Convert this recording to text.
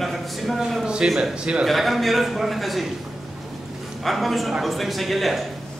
Σήμερα, αλλά Σήμερα. Για να κάνω μια ερώτηση που μπορεί να είναι χαζή. Αν πάμε στον εισαγγελέα.